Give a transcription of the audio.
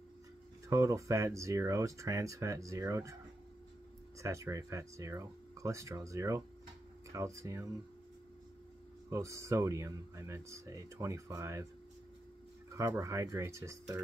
Total fat 0, trans fat 0, saturated fat 0, cholesterol 0, calcium, low sodium, I meant to say, 25, carbohydrates is 30.